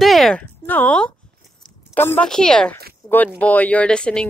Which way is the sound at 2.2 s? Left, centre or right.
Centre.